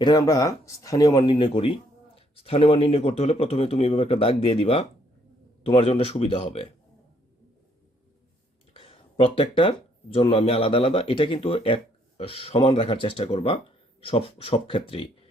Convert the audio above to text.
এটার আমরা স্থানীয় মান নির্ণয় করি। স্থানীয় মান নির্ণয় করতে হলে প্রথমে তুমি এভাবে একটা দাগ দিয়ে দিবা, তোমার জন্য সুবিধা হবে। প্রত্যেকটার জন্য আমি আলাদা আলাদা, এটা কিন্তু এক সমান রাখার চেষ্টা করবা সব ক্ষেত্রেই।